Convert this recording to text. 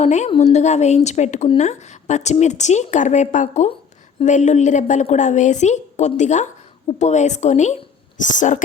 ముందుగా వేయించి పెట్టుకున్న పచ్చిమిర్చి, కరివేపాకు, వెల్లుల్లి రెబ్బలు కూడా వేసి కొద్దిగా ఉప్పు వేసుకొని సొరకాయ.